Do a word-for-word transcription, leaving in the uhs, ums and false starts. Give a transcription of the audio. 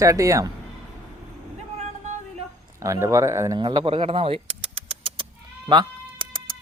Start ചെയ്യാം. അവന്റെ പുറ, അത് നിങ്ങളുടെ പുറകെ കിടന്നാൽ മതി. വാ.